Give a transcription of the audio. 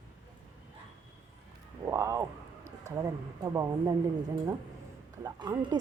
Wow, colour ఎంత బాగుందండి నిజంగా. అలాంటి.